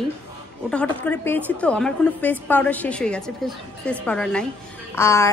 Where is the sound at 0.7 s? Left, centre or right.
Centre.